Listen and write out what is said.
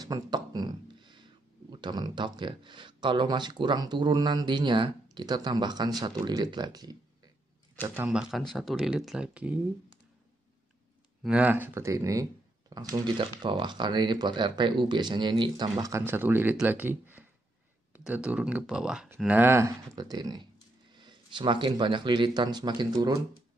Mentok, udah mentok ya. Kalau masih kurang turun nantinya kita tambahkan satu lilit lagi. Kita tambahkan satu lilit lagi. Nah, seperti ini. Langsung kita ke bawah karena ini buat RPU biasanya ini tambahkan satu lilit lagi. Kita turun ke bawah. Nah, seperti ini. Semakin banyak lilitan semakin turun.